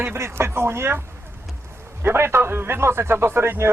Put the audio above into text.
Гібрид петунія. Гібрид відноситься до середньої.